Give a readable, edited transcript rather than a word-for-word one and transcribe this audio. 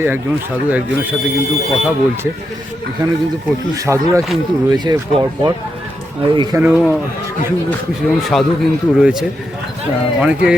একজন সাধু একজনের সাথে কিন্তু কথা বলছে। এখানে কিন্তু প্রচুর সাধুরা কিন্তু রয়েছে পরপর। এখানেও কিছু কিছু সাধু কিন্তু রয়েছে। অনেকে।